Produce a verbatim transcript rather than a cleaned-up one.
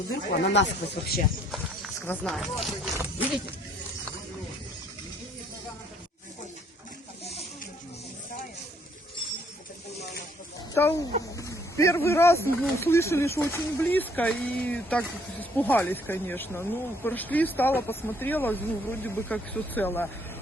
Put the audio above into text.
Дырку, она насквозь вообще сквозная. Видите? Там первый раз, ну, слышали, что очень близко, и так испугались, конечно. Ну, прошли, встала, посмотрела, ну, вроде бы как все целое.